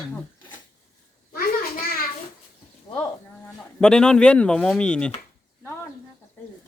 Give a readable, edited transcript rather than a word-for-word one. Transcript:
มาหน่อยหนาว โอ้นอนมาหน่อย บ่ได้นอนเว้นบ่หมอมีนี่ นอนฮะก็ตื่น